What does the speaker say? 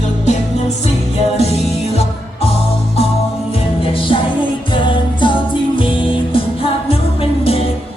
ก็เก็บเงินสิอย่ารีรอออมออมเงินอย่าใช้ให้เกินเท่าที่มี หากหนูเป็นเด็ก